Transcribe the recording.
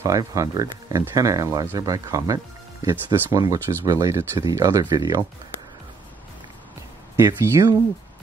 500 antenna analyzer by Comet. It's this one which is related to the other video. If you